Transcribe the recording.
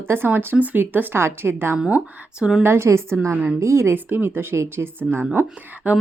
కొత్త సంవత్సరం స్వీట్తో స్టార్ట్ చేద్దాము. సున్నుండలు చేస్తున్నానండి. ఈ రెసిపీ మీతో షేర్ చేస్తున్నాను.